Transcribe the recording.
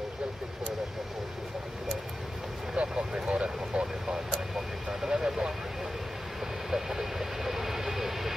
134.425, goodbye. Stop 134.425, Channex 169 November, bye.